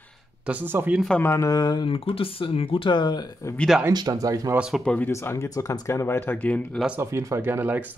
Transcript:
Das ist auf jeden Fall mal ein guter Wiedereinstand, sage ich mal, was Football-Videos angeht. So kann es gerne weitergehen. Lasst auf jeden Fall gerne Likes.